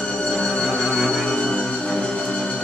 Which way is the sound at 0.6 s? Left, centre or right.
Centre.